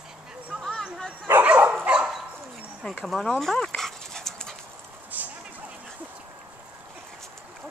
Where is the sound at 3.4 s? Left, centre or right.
Centre.